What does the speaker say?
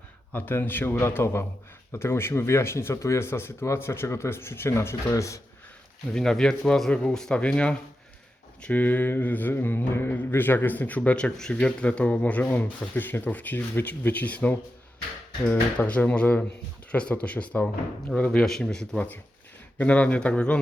A ten się uratował. Dlatego musimy wyjaśnić, co tu jest za sytuacja, czego to jest przyczyna. Czy to jest wina wiertła, złego ustawienia, czy wiesz, jak jest ten czubeczek przy wiertle, to może on faktycznie to wycisnął. Także może przez to to się stało. Ale wyjaśnimy sytuację. Generalnie tak wygląda.